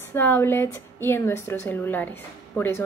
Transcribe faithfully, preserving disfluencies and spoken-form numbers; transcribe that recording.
tablets y en nuestros celulares. Por eso